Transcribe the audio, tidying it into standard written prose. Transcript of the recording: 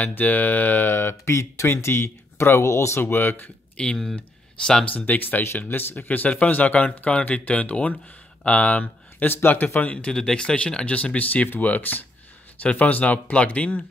And the P20 Pro will also work in Samsung DeckStation. Okay, so the phone is now currently turned on. Let's plug the phone into the DeckStation and just simply see if it works. So the phone is now plugged in.